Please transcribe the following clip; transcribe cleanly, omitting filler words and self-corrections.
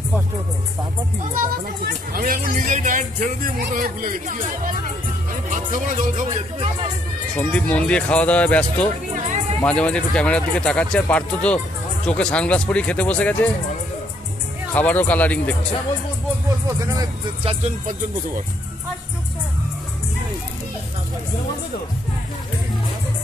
কষ্ট হতো, তারপর ঠিক আছে, এখন আর কিছু। আমি এখন নিজেই ডায়েট ছেড়ে দিয়ে মোটা হয়ে ভুলে গেছি। কি হবে? আমি ভাত খাবো না জল খাবো। সন্দীপ মন দিয়ে খাওয়া দাওয়ায় ব্যস্ত, মাঝে মাঝে একটু ক্যামেরার দিকে তাকাচ্ছে। আর পার্থ তো চোখে সানগ্লাস পরিয়ে খেতে বসে গেছে, খাবারও কালারিং দেখছে। বস বস বস বস বস, এখানে চারজন পাঁচজন বসে বস।